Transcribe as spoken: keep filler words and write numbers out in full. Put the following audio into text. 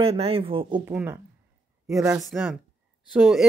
Na im for open am. You understand? So.